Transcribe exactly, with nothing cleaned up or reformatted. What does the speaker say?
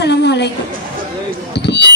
আসসালামু আলাইকুম।